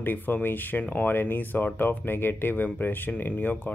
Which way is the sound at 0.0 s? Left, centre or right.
Left.